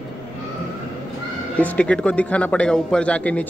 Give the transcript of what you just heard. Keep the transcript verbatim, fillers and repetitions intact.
इस टिकट को दिखाना पड़ेगा ऊपर जाके नीचे।